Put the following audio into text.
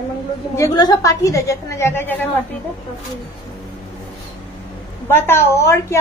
যেগুলো সব পাঠিয়ে দেয়, যেখানে জায়গায় জায়গায় পাঠিয়ে দেয়। बताओ और क्या।